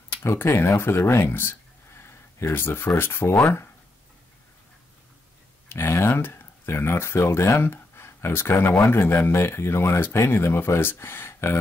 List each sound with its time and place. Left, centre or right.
0.2 s speech: left
5.7 s speech: left